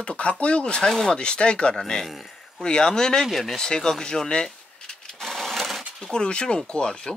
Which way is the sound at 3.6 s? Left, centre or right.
Centre.